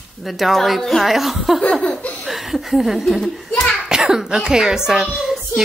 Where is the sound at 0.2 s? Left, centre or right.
Centre.